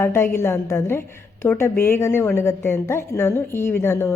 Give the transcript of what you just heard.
ಆಗಿಲ್ಲ ಅಂತಂದರೆ ತೋಟ ಬೇಗನೆ ಒಣಗುತ್ತೆ ಅಂತ ನಾನು ಈ ವಿಧಾನವನ್ನು.